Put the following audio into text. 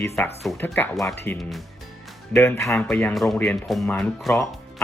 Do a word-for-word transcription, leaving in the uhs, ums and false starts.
ศักดิ์สุทกะวาทิน เดินทางไปยังโรงเรียนพรหมานุเคราะห์